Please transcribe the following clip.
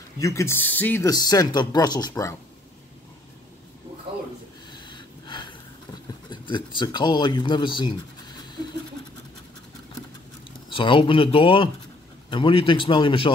You could see the scent of Brussels sprout. What color is it? It's a color like you've never seen. So I opened the door, and what do you think Smelly Michelle